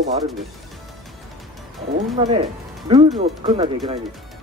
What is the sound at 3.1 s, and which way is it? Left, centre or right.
Speech, centre.